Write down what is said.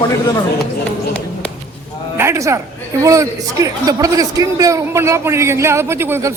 பண்ணிட்டு தானே இருக்கோம். டேரக்டர் சார், இவ்வளோ இந்த படத்துக்கு ஸ்க்ரீன் பிளே ரொம்ப நல்லா பண்ணியிருக்கீங்களே, அதை பற்றி கொஞ்சம் கருத்து.